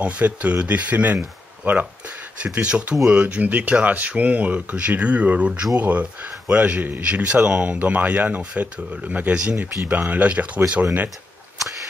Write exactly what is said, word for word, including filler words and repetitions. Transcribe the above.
En fait, euh, des Femen. Voilà. C'était surtout euh, d'une déclaration euh, que j'ai lue euh, l'autre jour. Euh, voilà, j'ai, j'ai lu ça dans, dans Marianne, en fait, euh, le magazine, et puis ben là, je l'ai retrouvé sur le net.